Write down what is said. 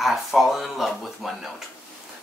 I have fallen in love with OneNote.